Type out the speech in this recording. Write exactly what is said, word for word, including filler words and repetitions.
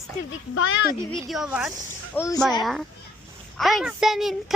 Bitirdik. Bayağı bir video var. Olacak. Bayağı. Kanki senin.